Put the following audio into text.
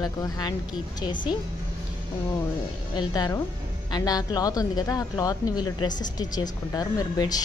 వాళ్ళకు హ్యాండ్కి ఇచ్చేసి వెళ్తారు. అండ్ ఆ క్లాత్ ఉంది కదా, ఆ క్లాత్ని వీళ్ళు డ్రెస్సెస్ స్టిచ్ చేసుకుంటారు. మీరు బెడ్.